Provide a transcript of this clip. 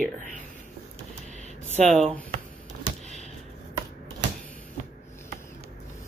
Here. So.